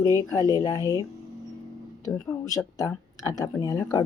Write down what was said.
सुरेख आलेला आहे, तुम्ही पाहू शकता. आता आपण याला काढू.